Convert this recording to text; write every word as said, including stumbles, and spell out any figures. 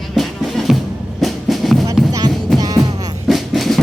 วันจันทร์จ้า